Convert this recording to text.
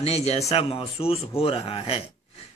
जैसा महसूस हो रहा है।